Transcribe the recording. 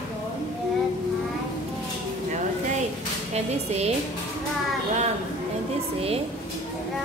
Yes, I can. Okay. And this is? Run. And this is?